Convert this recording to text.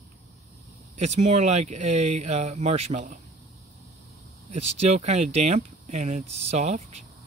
It's more like a marshmallow. It's still kind of damp and it's soft.